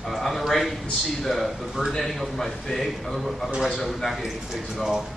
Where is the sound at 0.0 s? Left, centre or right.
Centre.